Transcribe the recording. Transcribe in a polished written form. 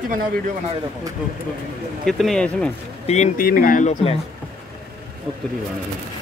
बनाओ वीडियो बना रहे देखो। कितनी है इसमें? तीन गाय लो फ्लैश। उत्तरी।